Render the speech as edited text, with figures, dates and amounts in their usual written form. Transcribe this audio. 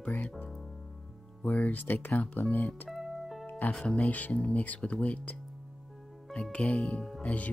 Breath, words that complement, affirmation mixed with wit. I gave as you.